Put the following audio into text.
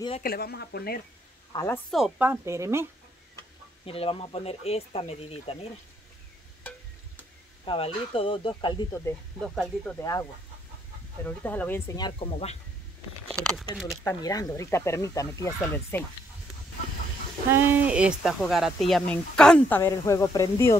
Medida que le vamos a poner a la sopa, espéreme. Mire, le vamos a poner esta medidita, mire. Cabalito, dos calditos de agua. Pero ahorita se la voy a enseñar cómo va, porque usted no lo está mirando. Ahorita permítame que ya se lo enseño. Ay, esta jugaratilla, me encanta ver el juego prendido.